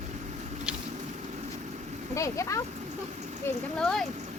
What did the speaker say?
เด็กเก็บเอา เก่งจังเลย